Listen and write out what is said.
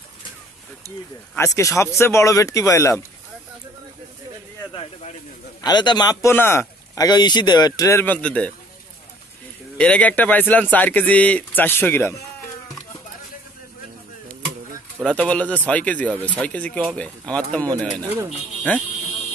আজকে সবচেয়ে বড় ভেটকি পাইলাম। আরে তা মাপবো না, আগে ইসি দে, ট্রের মধ্যে দে। এর আগে একটা পাইছিলাম 4 কেজি 400 গ্রাম। ওরা তো বললো যে 6 কেজি হবে। 6 কেজি কি হবে? আমার তো মনে হয় না। হ্যাঁ।